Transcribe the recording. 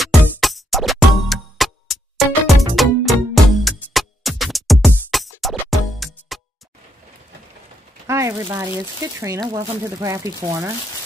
Hi everybody, it's Katrina. Welcome to the Crafty Corner.